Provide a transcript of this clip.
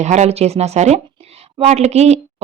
పరిహారాలు చేసినా సరే వాటికి.